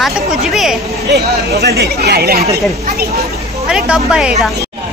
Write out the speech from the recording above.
हाँ, तो कुछ भी है. अरे, कब बहेगा?